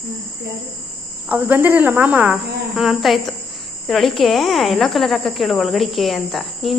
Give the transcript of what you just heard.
ಅವ್ರು ಬಂದಿರಲ್ಲ ಮಾಮ ಅಂತ ಆಯ್ತು. ಇದ್ರೊಳಗೆ ಎಲ್ಲೋ ಕಲರ್ ಹಾಕಕ್ಕೆ ಹೇಳು ಒಳಗಡಿಕೆ ಅಂತ. ನೀನು.